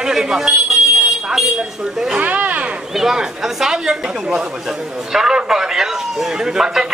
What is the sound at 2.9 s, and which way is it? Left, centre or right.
Speech, centre.